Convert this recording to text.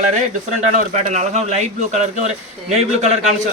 Colour டிஃப்ரெண்டான ஒரு pattern. அழகாக ஒரு லைட் ப்ளூ கலருக்கு ஒரு navy blue colour combination.